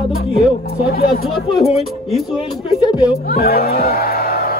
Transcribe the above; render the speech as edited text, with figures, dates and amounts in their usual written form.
Do que eu, só que a sua foi ruim, isso eles percebeu. É.